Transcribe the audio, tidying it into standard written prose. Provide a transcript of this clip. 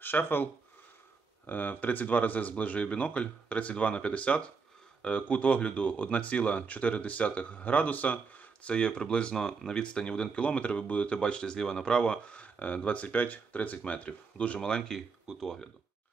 Шефел в 32 рази зближує бінокль, 32 на 50. Кут огляду 1,4 градуса. Це є приблизно на відстані 1 км, ви будете бачити зліва направо 25-30 метрів. Дуже маленький кут огляду.